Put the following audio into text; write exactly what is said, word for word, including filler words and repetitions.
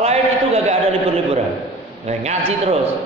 Selain itu gak ada libur-liburan. Nah, ngaji terus.